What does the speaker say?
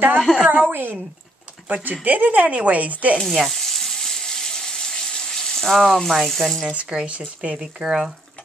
Stop growing. But you did it anyways, didn't you? Oh my goodness gracious, baby girl.